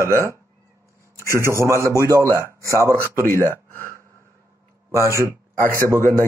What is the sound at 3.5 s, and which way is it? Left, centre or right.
Speech, left.